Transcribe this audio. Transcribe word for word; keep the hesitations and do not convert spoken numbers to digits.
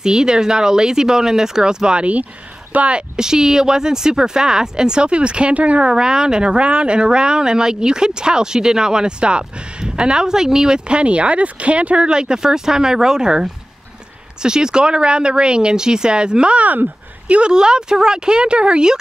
There's not a lazy bone in this girl's body, but she wasn't super fast, and Sophie was cantering her around and around and around, and like you could tell she did not want to stop. And that was like me with Penny. I just cantered like the first time I rode her. So she's going around the ring and she says, Mom, you would love to canter her. You